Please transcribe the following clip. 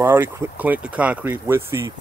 I already cleaned the concrete with the